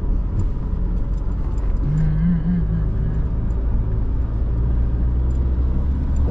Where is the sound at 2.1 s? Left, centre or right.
Centre.